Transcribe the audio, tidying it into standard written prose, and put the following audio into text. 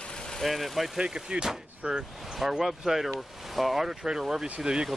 And it might take a few days for our website or AutoTrader, or wherever you see the vehicle,